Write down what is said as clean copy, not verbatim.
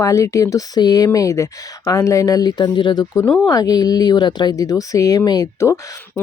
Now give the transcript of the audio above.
Quality ಅಂತೂ ಸೇಮೇ ಇದೆ. ಆನ್ಲೈನಲ್ಲಿ ತಂದಿರೋದಕ್ಕೂ ಹಾಗೆ ಇಲ್ಲಿ ಇವ್ರ ಹತ್ರ ಇದ್ದಿದ್ದು ಸೇಮೇ ಇತ್ತು.